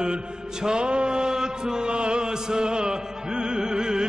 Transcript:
Çatlasa.